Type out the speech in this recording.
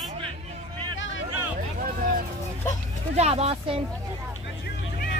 Good job, Austin.